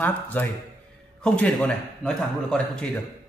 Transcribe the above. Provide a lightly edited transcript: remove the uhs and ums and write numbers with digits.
Mát dày, không chê được con này, nói thẳng luôn là con này không chê được.